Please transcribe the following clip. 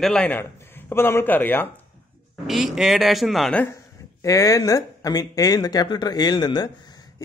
ലൈനാണ്. അപ്പോൾ നമ്മൾക്കറിയാം ഈ എ ഡാഷ് എന്നാണ് എന്ന്, I mean A എന്ന്, ക്യാപിറ്റൽ ലെറ്റർ എയിൽ നിന്ന്.